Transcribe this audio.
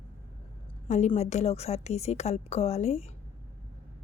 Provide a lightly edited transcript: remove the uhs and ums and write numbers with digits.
మళ్ళీ మధ్యలో ఒకసారి తీసి కలుపుకోవాలి.